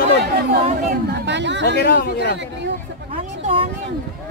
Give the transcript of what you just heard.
Okay ra, okay ra. Hangin to, hangin.